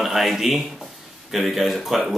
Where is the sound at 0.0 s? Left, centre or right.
Centre.